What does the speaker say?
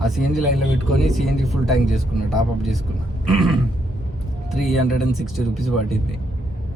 ఆ సిఎన్జి లైన్లో పెట్టుకొని CNG full tank చేసుకున్నా, టాప్అప్ చేసుకున్నా. 360 రూపీస్ పట్టింది.